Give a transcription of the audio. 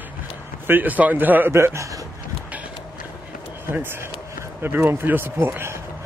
Feet are starting to hurt a bit. Thanks everyone for your support.